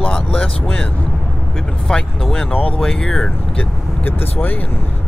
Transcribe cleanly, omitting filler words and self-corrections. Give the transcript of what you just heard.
Lot less wind. We've been fighting the wind all the way here and get this way, and